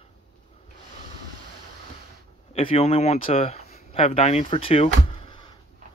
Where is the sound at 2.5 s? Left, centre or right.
Centre.